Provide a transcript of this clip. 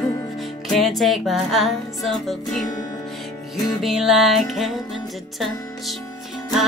Can't take my eyes off of you. You be like heaven to touch.